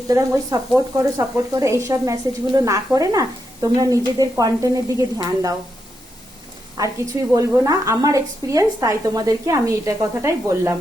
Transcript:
সুতরাং ওই সাপোর্ট করো সাপোর্ট করো এইসব মেসেজগুলো না করে না তোমরা নিজেদের কন্টেন্টের দিকে ধ্যান দাও। আর কিছুই বলবো না, আমার এক্সপিরিয়েন্স তাই তোমাদেরকে আমি এটা কথাটাই বললাম।